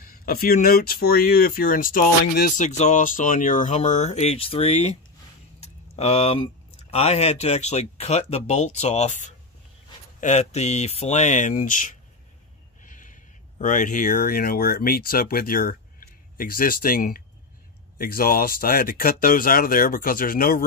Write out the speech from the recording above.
A few notes for you if you're installing this exhaust on your Hummer H3. I had to actually cut the bolts off at the flange right here, you know, where it meets up with your existing exhaust. I had to cut those out of there because there's no